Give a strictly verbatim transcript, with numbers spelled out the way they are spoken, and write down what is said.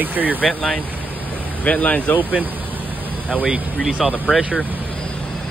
Make sure your vent line, vent line's open. That way you release all the pressure.